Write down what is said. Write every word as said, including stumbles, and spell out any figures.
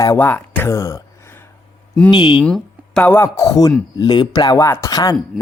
ลว่าเธอ หนิงแปลว่าคุณ หรือแปลว่าท่าน。